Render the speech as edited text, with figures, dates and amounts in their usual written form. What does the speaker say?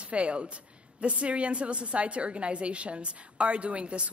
Failed. The Syrian civil society organizations are doing this.